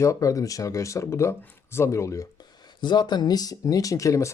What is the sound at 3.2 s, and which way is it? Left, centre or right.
Speech, left.